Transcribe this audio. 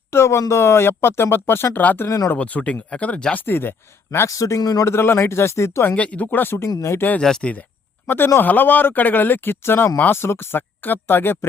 ಒಂದು 70-80% ರಾತ್ರಿನೇ ನೋಡ್ಬೋದು ಶೂಟಿಂಗ್. ಯಾಕಂದರೆ ಜಾಸ್ತಿ ಇದೆ. ಮ್ಯಾಕ್ಸ್ ಶೂಟಿಂಗ್ ನೀವು ನೋಡಿದ್ರಲ್ಲ, ನೈಟ್ ಜಾಸ್ತಿ ಇತ್ತು. ಹಂಗೆ ಇದು ಕೂಡ ಶೂಟಿಂಗ್ ನೈಟೇ ಜಾಸ್ತಿ ಇದೆ. ಮತ್ತು ಇನ್ನು ಹಲವಾರು ಕಡೆಗಳಲ್ಲಿ ಕಿಚ್ಚನ ಮಾಸ್ ಲುಕ್ ಸಖತ್ತಾಗಿ.